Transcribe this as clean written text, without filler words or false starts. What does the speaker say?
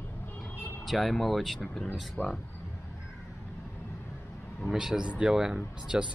Чай молочный принесла. Мы сейчас сделаем, сейчас.